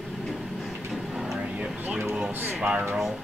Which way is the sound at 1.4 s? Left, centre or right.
Right.